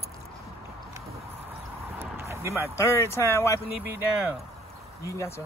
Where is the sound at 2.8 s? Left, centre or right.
Centre.